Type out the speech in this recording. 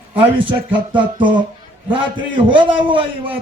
ಆವಿಷ್ಯಕ್ಕೆ ಹತ್ತತ್ತು ರಾತ್ರಿ ಹೋದವು 50.